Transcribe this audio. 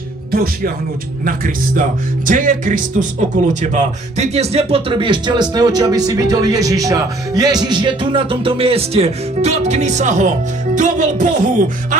Došiahnuť na Krista. Kde je Kristus okolo teba? Ty dnes nepotrebuješ telesné oči, aby si videl Ježiša. Ježiš je tu na tomto mieste. Dotkni sa ho. Dovol Bohu,